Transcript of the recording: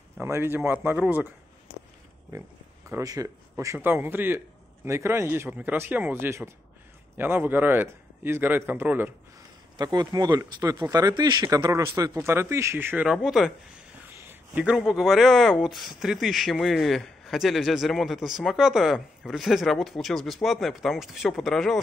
Она, видимо, от нагрузок. Блин, короче, в общем, там внутри на экране есть вот микросхема, вот здесь вот. И она выгорает. И сгорает контроллер. Такой вот модуль стоит 1500, контроллер стоит 1500, еще и работа. И, грубо говоря, вот 3000 мы хотели взять за ремонт этого самоката. В результате работа получилась бесплатная, потому что все подорожало.